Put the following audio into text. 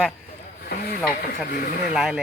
ว่า เอ๊ะเราคดีไม่ได้ร้ายแรง